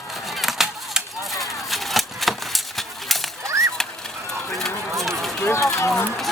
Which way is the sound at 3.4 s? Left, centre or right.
Right.